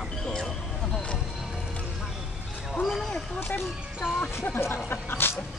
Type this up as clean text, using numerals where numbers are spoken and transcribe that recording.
ไม่ตัวเต็มจอ